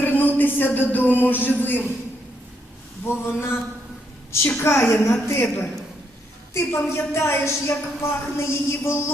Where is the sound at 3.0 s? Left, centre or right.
Left.